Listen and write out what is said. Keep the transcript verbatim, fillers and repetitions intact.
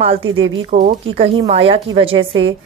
मालती देवी को कि कहीं माया की वजह से।